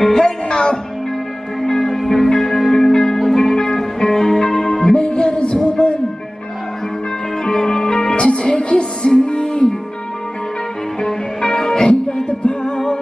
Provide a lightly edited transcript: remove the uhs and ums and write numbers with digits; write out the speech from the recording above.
Hey now. Man got his woman to take his seat. He got the power.